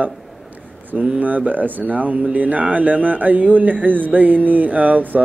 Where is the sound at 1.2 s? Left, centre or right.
Right.